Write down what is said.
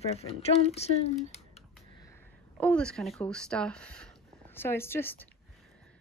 Reverend Johnson, all this kind of cool stuff. So it's just